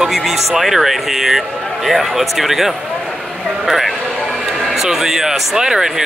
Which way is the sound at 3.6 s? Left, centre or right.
Centre.